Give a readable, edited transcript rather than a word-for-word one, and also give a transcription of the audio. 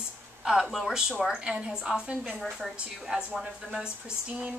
Lower shore and has often been referred to as one of the most pristine